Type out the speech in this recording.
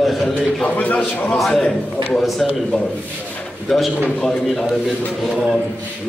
الله يخليك أبو حسام البركة. بدي اشكر القائمين على بيت القرآن.